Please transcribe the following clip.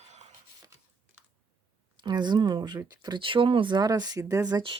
Зможуть. Причому зараз іде зачистка.